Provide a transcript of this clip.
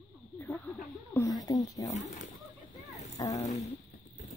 Cool. Thank you.